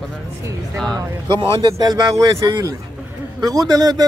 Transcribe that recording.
Sí, tengo novio. ¿Cómo? ¿Dónde está el vago ese? Dile. Pregúntale dónde está.